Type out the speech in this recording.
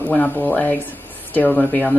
When I boil eggs, still going to be on the